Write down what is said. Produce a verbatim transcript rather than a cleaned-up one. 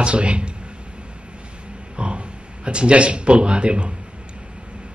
揣，哦，啊，真正是宝啊，对无？